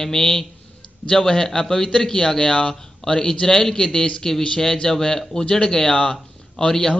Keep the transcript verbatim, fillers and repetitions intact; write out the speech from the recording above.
में जब वह अपवित्र किया गया और इजराइल के देश के विषय जब वह उजड़ गया और यहूदा।